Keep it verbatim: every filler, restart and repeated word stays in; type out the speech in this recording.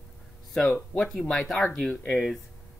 So what you might argue is